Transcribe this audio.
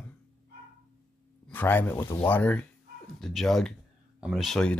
Prime it with the water, the jug. I'm going to show you.